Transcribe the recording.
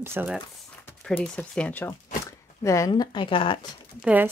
So that's pretty substantial. Then I got this.